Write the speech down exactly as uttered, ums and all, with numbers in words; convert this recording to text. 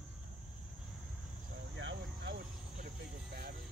So yeah, I would I would put a bigger battery.